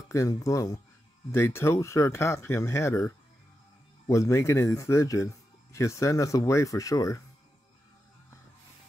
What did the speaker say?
And gloom. They told Sir Topham Hatter was making a decision. He'll send us away for sure.